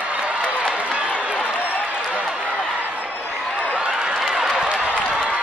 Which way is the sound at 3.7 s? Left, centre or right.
Right.